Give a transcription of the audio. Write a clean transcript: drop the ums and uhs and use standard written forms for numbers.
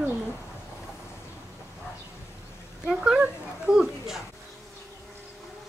Pecora purci.